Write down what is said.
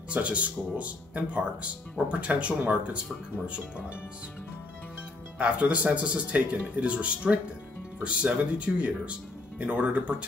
such as schools and parks or potential markets for commercial products. After the census is taken, it is restricted for 72 years in order to protect.